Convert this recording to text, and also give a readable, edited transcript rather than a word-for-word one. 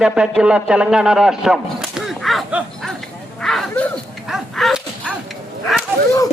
సూర్యాపేట జిల్లా, తెలంగాణ రాష్ట్రం.